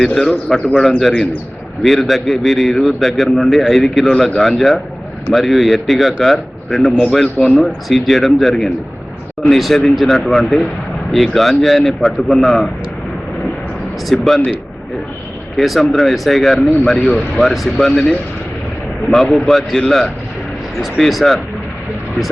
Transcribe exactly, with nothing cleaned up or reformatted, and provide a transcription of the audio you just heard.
ఇద్దరు పట్టుబడడం జరిగింది. వీరి దగ్గర వీరి ఇరువురు దగ్గర నుండి ఐదు కిలోల గాంజా మరియు ఎర్టిగా కార్, రెండు మొబైల్ ఫోన్ను సీజ్ చేయడం జరిగింది. నిషేధించినటువంటి ఈ గాంజాయిని పట్టుకున్న సిబ్బంది కేసముద్రం ఎస్ఐ గారిని మరియు వారి సిబ్బందిని మహబూబాబాద్ జిల్లా ఎస్పీ సార్. ఈ.